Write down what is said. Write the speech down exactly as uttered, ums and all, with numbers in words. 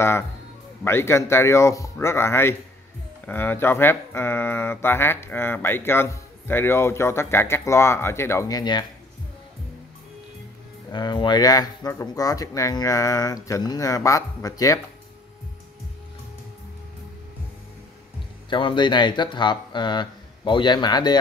Là bảy kênh stereo rất là hay, à, cho phép à, ta hát à, bảy kênh stereo cho tất cả các loa ở chế độ nghe nhạc. À, ngoài ra nó cũng có chức năng à, chỉnh à, bass và chép. Trong âm ly này tích hợp à, bộ giải mã đê.